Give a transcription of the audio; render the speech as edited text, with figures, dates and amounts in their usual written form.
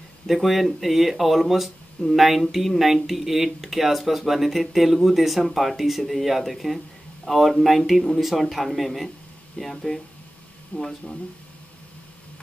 देखो ये ऑलमोस्ट 1998 के आसपास बने थे, तेलुगु देशम पार्टी से थे, याद रखें। और 1998 में यहाँ पे।